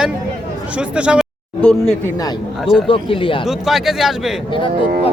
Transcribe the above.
সুস্থ সবল। দুর্নীতি নাই, দুধও ক্লিয়ার। দুধ কয় কেজি আসবে? এটা দুধ।